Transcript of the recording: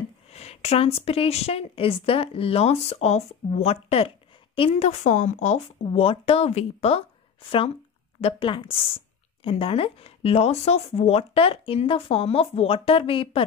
Transpiration is the loss of water in the form of water vapour from the plants. എന്താണ്? Loss of water in the form of water vapour.